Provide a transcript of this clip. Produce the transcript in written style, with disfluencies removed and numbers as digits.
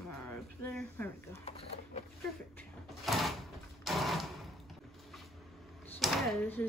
Up there. There we go. Perfect. So yeah, this is